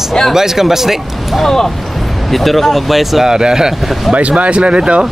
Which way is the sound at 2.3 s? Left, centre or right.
Centre.